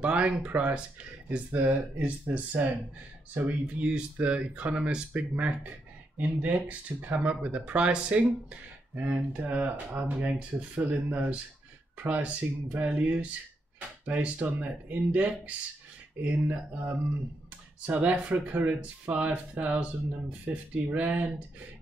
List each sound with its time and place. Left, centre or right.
0.0 s speech: centre